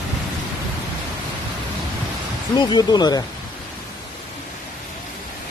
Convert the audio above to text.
Fluviul Dunărea.